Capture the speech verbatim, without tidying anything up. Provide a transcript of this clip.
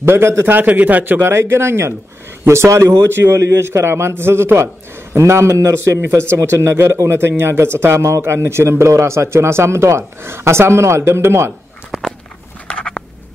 በቀጥታ ከጌታቸው ጋር ይገናኛሉ። የሷሊሆች የወልዮች ከራማን ተሰጥቷል። እናም እነርሱ የሚፈጽሙትን ነገር እውነተኛ ገጽታ ማወቅ አንችልም ብለው ራሳቸውን አሳምተዋል አሳምነዋል፣ ደምድመዋል።